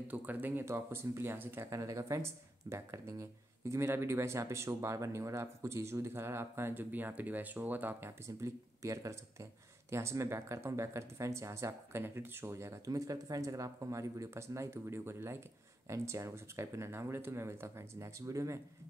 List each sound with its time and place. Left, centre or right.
0.1 s speech: right
1.8 s speech: right
8.4 s speech: right